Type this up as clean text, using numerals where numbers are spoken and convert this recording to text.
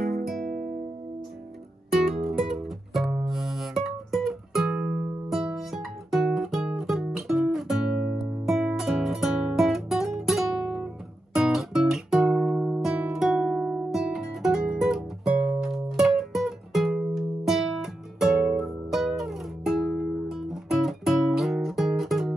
(no speech)